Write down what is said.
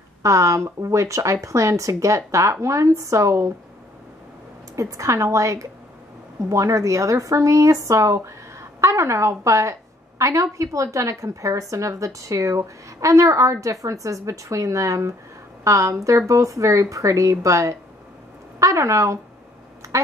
Which I plan to get that one. So it's kind of like one or the other for me. So I don't know, but I know people have done a comparison of the two, and there are differences between them. They're both very pretty, but I don't know. I